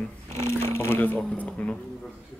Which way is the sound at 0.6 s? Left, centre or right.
Left.